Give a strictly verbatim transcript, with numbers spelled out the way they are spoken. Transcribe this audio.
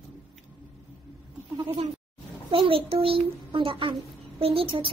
When we doing on the arm, we need to.